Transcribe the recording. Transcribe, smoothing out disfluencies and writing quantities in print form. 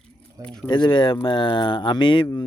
এই যে আমি।